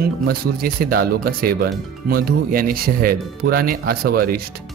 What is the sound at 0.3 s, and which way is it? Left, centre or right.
Speech, right.